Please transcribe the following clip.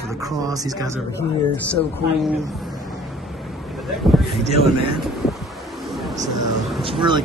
For the cross, these guys over here, so cool. How you doing, man? So it's really